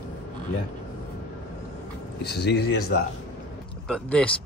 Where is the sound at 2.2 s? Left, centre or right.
Left.